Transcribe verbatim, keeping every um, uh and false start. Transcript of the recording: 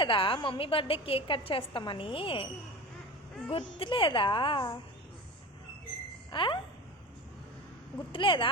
కదా mummy birthday cake cut చేస్తామని గుర్తులేదా? ఆ? గుర్తులేదా?